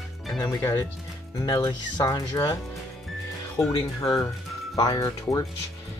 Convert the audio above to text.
And then we got Melisandre holding her fire torch.